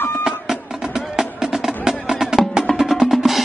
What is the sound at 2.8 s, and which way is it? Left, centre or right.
Drum, centre.